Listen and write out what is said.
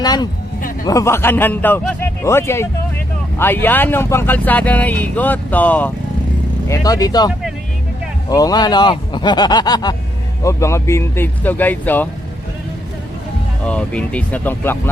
Mabakanan daw. Oh, siya. Ayan ang pangkalsada ng ikot. Oh. Eto dito. Oo nga no. Oh, mga vintage to guys oh. Oh, vintage na tong clock na.